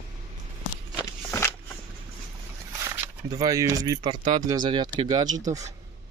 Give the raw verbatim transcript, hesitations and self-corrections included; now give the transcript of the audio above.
Два ю эс би порта для зарядки гаджетов.